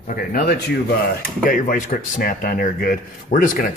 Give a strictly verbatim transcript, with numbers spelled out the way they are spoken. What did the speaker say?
Okay, now that you've uh, you got your vice grip snapped on there good, we're just gonna